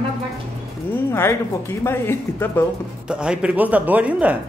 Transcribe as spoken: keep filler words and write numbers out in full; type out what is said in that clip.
Hum, arde um pouquinho, mas tá bom. Ai, perigoso da dor ainda?